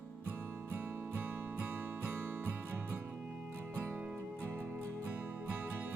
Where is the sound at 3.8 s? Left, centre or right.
Right.